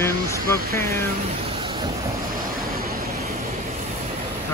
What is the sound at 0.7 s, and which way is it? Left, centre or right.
Speech, centre.